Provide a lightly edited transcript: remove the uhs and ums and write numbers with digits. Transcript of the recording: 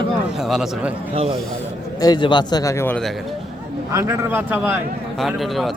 হ্যাঁ, ভালো আছেন ভাই? এই যে বাচ্চা কাকে বলে দেখেন, 100-এর বাচ্চা ভাই। 100-এর বাচ্চা।